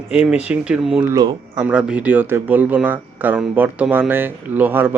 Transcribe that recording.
এই মেশিনটির মূল্য আমরা ভিডিওতে বলবো না, কারণ বর্তমানে লোহার।